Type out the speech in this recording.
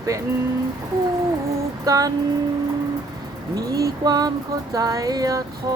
เป็นคู่กัน มีความเข้าใจ